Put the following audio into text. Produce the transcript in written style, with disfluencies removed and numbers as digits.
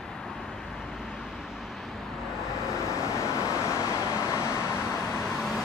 (no speech)